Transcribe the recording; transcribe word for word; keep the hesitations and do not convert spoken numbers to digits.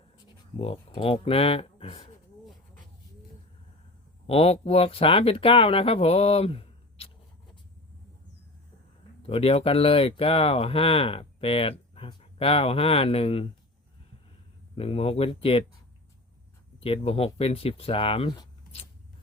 บวกหกนะ หกบวกสามเป็นเก้านะครับผม ตัวเดียวกันเลยเก้าห้าแปด เก้าห้าหนึ่ง หนึ่งบวกหกเป็นเจ็ด เจ็ดบวกหกเป็นสิบสาม